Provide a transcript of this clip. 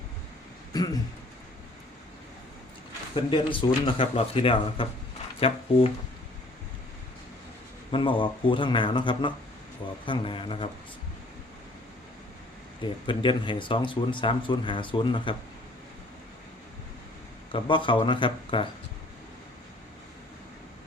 เพิ่นเด่นศูนย์นะครับรอบที่แล้วนะครับ จับคู มันมาออกคูทั้งหนาเนาะครับเนาะออกข้างหน้านะครับ เด็กเพิ่นเด่นให้20 30 50นะครับ กับบ่เขานะครับก็